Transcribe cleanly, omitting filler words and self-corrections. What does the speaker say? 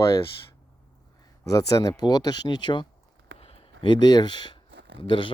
За це не платиш нічого. Віддаєш державі.